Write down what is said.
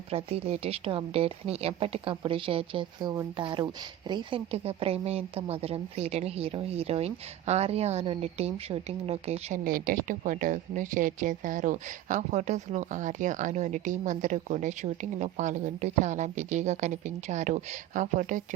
ప్రతి లేటెస్ట్ అప్డేట్స్ని ఎప్పటికప్పుడు షేర్ చేస్తూ ఉంటారు. రీసెంట్గా ప్రేమ ఎంత మధురం serial hero heroine Arya Anu team shooting location latest ఫొటోస్ను share చేశారు. ఆ ఫొటోస్లో ఆర్య, అను అండ్ టీం అందరూ కూడా షూటింగ్లో పాల్గొంటూ చాలా బిజీగా కనిపించారు. ఆ ఫొటోస్.